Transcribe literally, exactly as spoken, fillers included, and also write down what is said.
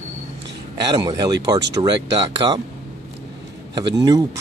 Adam with Heli Parts Direct dot com. Have a new